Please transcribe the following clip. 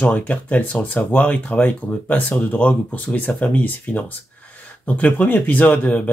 Un cartel sans le savoir, il travaille comme passeur de drogue pour sauver sa famille et ses finances. Donc le premier épisode,